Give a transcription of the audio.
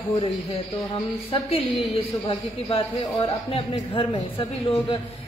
हो रही है। तो हम सबके लिए ये सौभाग्य की बात है और अपने अपने घर में सभी लोग।